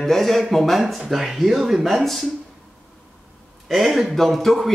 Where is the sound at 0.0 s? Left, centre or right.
Centre.